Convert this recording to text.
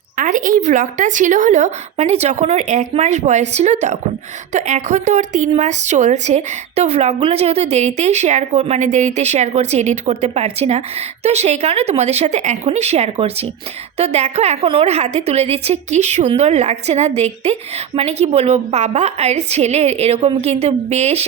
আর এই ভ্লগটা ছিল হলো মানে যখন ওর 1 মাস বয়স ছিল তখন। তো এখন তো ওর 3 মাস চলছে। তো ভ্লগগুলো যেহেতু দেরিতেই শেয়ার মানে দেরিতে শেয়ার করছি, এডিট করতে পারছি না, তো সেই কারণে তোমাদের সাথে এখনই শেয়ার করছি। তো দেখো এখন ওর হাতে তুলে দিচ্ছে, কি সুন্দর লাগছে না দেখতে, মানে কি বলবো, বাবা আর ছেলের এরকম কিন্তু বেশ।